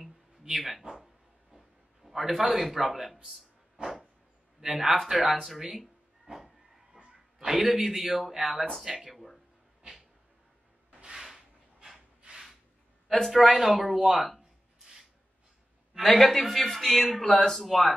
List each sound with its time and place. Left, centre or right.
0.6 s a man's voice: centre
2.0 s a man's voice: centre
3.8 s a sound: right
4.6 s speech: centre
5.4 s a man's voice: centre
6.3 s a sound: centre
7.3 s a man's voice: centre
13.4 s a man's voice: centre
14.8 s music: centre
16.0 s a man's voice: centre